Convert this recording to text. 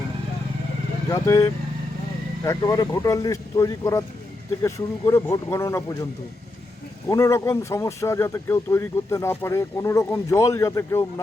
যাতে একেবারে voter list তৈরি করা থেকে শুরু করে ভোট গণনা পর্যন্ত কোনো রকম সমস্যা যাতে কেউ তৈরি করতে না পারে, কোনো রকম জল যাতে কেউ না।